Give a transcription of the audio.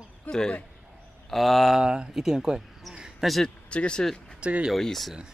贵不贵？对，一点贵，但是这个有意思。